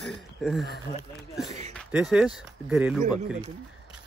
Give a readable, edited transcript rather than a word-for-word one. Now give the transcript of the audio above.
This is घरेलू बकरी।